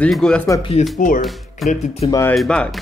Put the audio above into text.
There you go, that's my PS4 connected to my Mac.